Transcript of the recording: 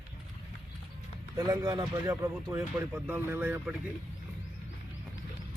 తెలంగాణ ప్రజాప్రభుత్వం ఏర్పడి 14 నెలలు అయినప్పటికీ.